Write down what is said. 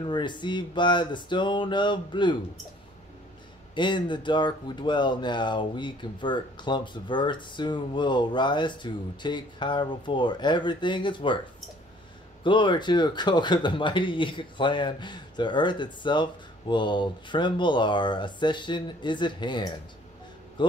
Received by the stone of blue. In the dark we dwell now, we convert clumps of earth. Soon we'll rise to take Hyrule for everything it's worth. Glory to Koka, the mighty Yiga clan. The earth itself will tremble, our accession is at hand.